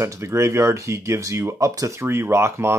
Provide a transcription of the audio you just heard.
Sent to the graveyard, he gives you up to 3 rock monsters.